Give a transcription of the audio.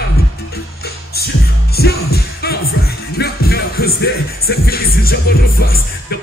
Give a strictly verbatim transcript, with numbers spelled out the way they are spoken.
Sure, alright, no, no, cause they said Phillies in Jabba Rufus. The